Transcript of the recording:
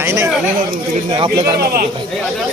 नाही, आपलं.